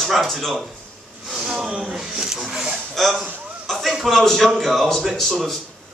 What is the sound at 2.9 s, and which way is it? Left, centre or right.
A man's voice, centre.